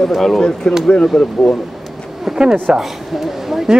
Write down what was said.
Allora. Perché non viene per buono. E che ne sa?